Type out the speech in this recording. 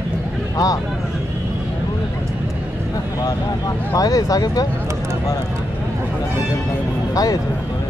हाँ पाहिले साकिब काय काय यायचं?